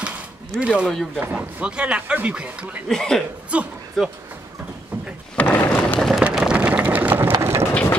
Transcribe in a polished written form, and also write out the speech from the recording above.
有点了，有不了。我看来200块够了。走走。